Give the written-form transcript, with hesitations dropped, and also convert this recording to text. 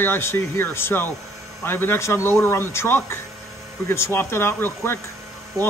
I see here. So I have an XUnloader on the truck. We can swap that out real quick.